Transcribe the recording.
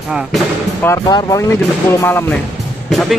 Nah, kelar-kelar paling ini jam 10 malam nih. Tapi